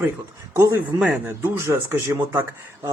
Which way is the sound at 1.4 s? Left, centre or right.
Right.